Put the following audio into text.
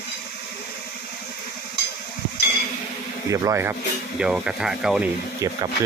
เรียบร้อยครับ เดี๋ยวกระทะเก่านี่เก็บกลับคืน